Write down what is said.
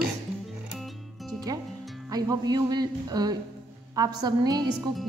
ठीक है, I hope you will, आप सबने इसको।